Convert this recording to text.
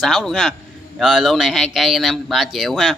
6 luôn ha. Rồi lô này hai cây anh em, 3 triệu ha.